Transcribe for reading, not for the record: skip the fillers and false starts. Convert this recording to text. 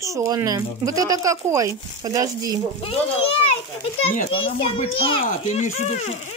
Шоны. Вот это какой? Подожди. Нет, она может быть... А, ты имеешь в виду, что...